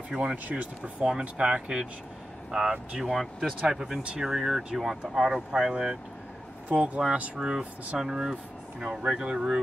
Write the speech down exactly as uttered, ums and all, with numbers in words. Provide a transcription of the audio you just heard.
If you want to choose the performance package, uh, do you want this type of interior? Do you want the autopilot, full glass roof, the sunroof, you know, regular roof?